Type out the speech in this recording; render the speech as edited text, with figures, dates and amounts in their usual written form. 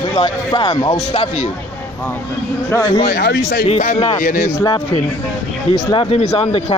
Like, fam, I'll stab you. Oh, okay. No, like, how you say family and then he slapped him. He slapped him. Is on the camera.